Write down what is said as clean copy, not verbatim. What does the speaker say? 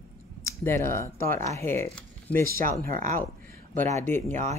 that thought I had missed shouting her out, but I didn't, y'all.